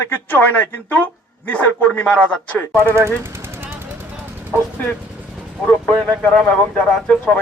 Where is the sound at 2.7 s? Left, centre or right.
Right.